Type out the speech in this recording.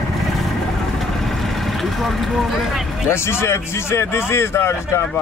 You supposed to be going with that? Yeah, she said this is the hardest combine.